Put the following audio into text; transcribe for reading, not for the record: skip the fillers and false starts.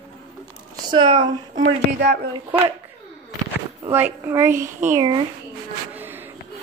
So I'm going to do that really quick. Like right here.